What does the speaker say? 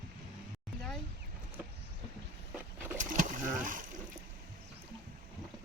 হ্যাঁ।